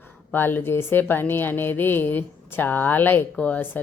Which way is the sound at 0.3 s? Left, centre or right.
Left.